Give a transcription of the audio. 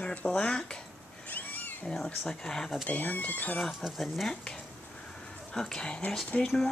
Are black, and it looks like I have a band to cut off of the neck. Okay, there's food and water.